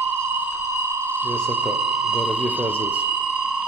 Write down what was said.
يا ستار، الدرجة فيها زوز.